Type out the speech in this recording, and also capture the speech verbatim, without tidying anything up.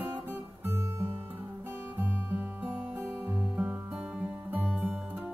(no speech)